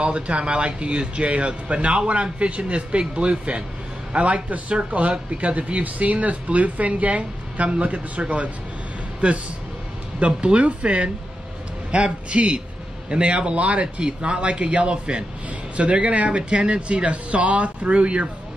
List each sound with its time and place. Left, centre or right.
0.0 s a man's voice: right